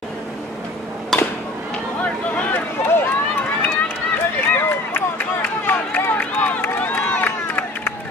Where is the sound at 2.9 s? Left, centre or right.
Left.